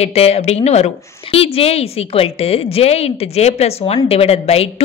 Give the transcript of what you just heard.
8 அப்படின்னு வரும். J is equal to J into J plus 1 divided by 2.